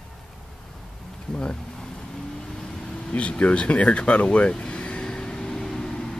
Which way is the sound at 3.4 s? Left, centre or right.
Left.